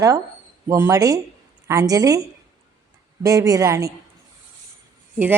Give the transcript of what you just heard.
Gummadi, Anjali, baby Rani.